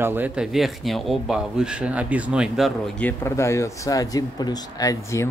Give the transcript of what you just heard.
Это Верхняя Оба, выше объездной дороги. Продается 1 плюс 1.